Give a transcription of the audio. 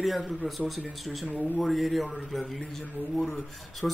ஏரியாவுக்கு இருக்கிற social institution, ஒவ்வொரு ஏரியாவில் இருக்கிற ரிலீஜன், ஒவ்வொரு சோசியல்.